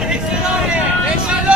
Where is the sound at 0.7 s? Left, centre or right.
Centre.